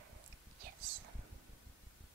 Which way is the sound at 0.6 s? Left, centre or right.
Right.